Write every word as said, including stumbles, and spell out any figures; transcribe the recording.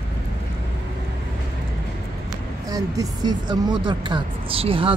And this is a mother cat. She has.